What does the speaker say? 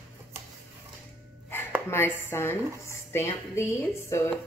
My son stamped these, so if